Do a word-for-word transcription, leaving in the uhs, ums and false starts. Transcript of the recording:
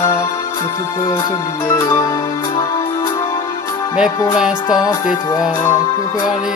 Mais tout peut s'oublier. Mais pour l'instant, tais-toi, pour parler.